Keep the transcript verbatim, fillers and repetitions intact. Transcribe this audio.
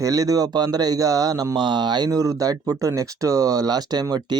ಎಲ್ಲಿದೀವಪ್ಪ ಅಂದ್ರೆ ಈಗ ನಮ್ಮ ಐನೂರು ದಾಟ್ಬಿಟ್ಟು next last time tea.